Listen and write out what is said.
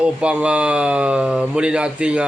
Upang muli nating